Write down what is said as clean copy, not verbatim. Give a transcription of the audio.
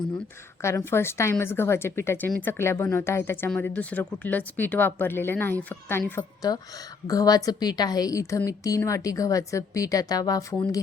म्हणून, कारण फर्स्ट टाईमच गव्हाच्या पिठाच्या मी चकल्या बनवत आहे. त्याच्यामध्ये दुसरं कुठलंच पीठ वापरलेलं नाही, फक्त आणि फक्त गव्हाचं पीठ आहे. इथं मी 3 वाटी गव्हाचं पीठ आता वाफवून.